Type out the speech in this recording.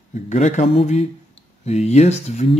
Greka mówi, jest w